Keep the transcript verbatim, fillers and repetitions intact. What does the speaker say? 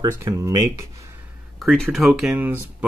Can make creature tokens, but